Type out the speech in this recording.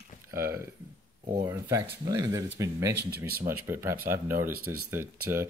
or in fact, not even that it's been mentioned to me so much, but perhaps I've noticed, is that